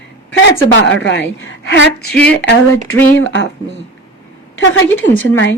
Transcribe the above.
เขาอยากจะบอกอะไร Have you ever dreamed of me? เธอเคยคิดถึงฉันไหม